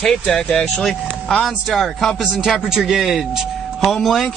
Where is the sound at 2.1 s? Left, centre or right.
Centre.